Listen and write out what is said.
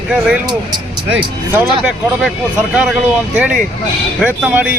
ರೈಲು ಸೌಲಭ್ಯ ಕೊಡಬೇಕು ಸರ್ಕಾರಗಳು ಅಂತೇಳಿ ಪ್ರಯತ್ನ ಮಾಡಿ.